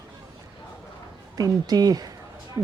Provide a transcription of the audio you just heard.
তিনটি।